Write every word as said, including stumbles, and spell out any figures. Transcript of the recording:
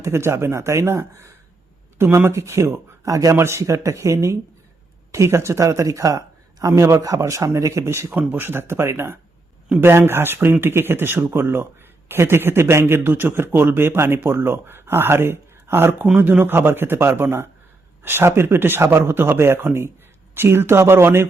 থেকে যাবে না, তাই না? তুমি আমাকে খেও, আগে আমার শিকারটা খেয়ে নেই। ঠিক আছে, তাড়াতাড়ি খা, আমি আবার খাবার সামনে রেখে বেশিক্ষণ বসে থাকতে পারি না। ব্যাঙ ঘাসফড়িংটিকে খেতে শুরু করলো। খেতে খেতে ব্যাঙের দু চোখের কোল বেয়ে পানি পড়ল। আহারে, আর কোনোদিনও খাবার খেতে পারবো না। সাপের পেটে সাবার হতে হবে এখনই। চিল তো আবার অনেক।